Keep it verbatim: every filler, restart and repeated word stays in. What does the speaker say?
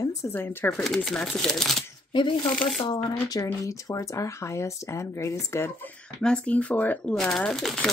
As I interpret these messages, may they help us all on our journey towards our highest and greatest good. I'm asking for love, joy.